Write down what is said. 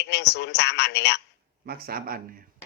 710 สามอันนี่แหละ มักสามอันเนี่ย